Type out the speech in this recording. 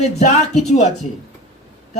যা কিছু আছে।